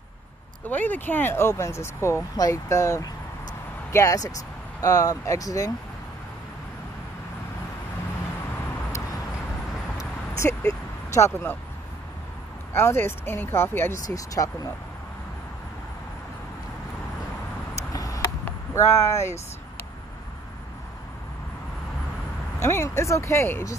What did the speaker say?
The way the can opens is cool. Like the gas exiting. Chocolate milk. I don't taste any coffee. I just taste chocolate milk. Rise. I mean, it's okay. It just